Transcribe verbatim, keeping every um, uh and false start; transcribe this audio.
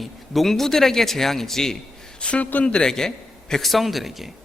농부들에게 재앙이지 술꾼들에게, 백성들에게.